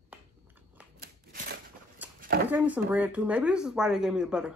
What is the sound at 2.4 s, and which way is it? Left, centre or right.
Speech, centre.